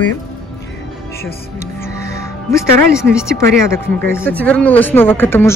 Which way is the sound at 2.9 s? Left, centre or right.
Centre.